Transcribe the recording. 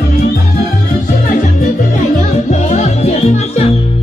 Și mă joacă cu eu, hop, ce așa.